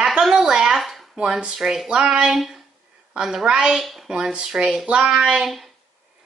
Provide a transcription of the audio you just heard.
Back on the left, one straight line. On the right, one straight line.